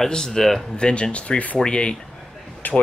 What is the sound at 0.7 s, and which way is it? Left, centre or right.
Speech, left.